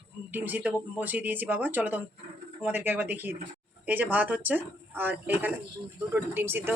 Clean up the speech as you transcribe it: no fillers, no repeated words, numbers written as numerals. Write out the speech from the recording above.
ডিম সিদ্ধ বসিয়ে দিয়েছি বাবা, চলো তো তোমাদেরকে একবার দেখিয়ে দিই। এই যে ভাত হচ্ছে, আর এইখানে দুটো ডিম সিদ্ধ।